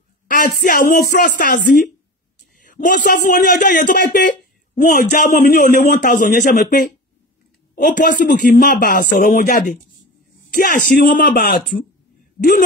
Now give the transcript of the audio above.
Àti àwọn fraudsters yìí. Mo sọ fún wọn ní ọjọ́ yẹn, tó bá pé wọn ò já ọmọ mi ní olè 1,000 yẹn, ṣe mọ̀ pé ó possible kí n má bàa sọ̀rọ̀ wọn jáde, kí àṣírí wọn má bàa tú. Do you know?